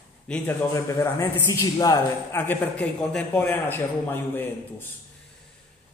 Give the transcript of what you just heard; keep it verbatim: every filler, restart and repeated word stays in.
L'Inter dovrebbe veramente sigillare, anche perché in contemporanea c'è Roma-Juventus.